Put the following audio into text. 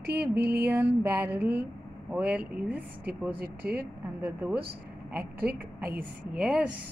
Billion barrel oil is deposited under those Arctic ice. Yes.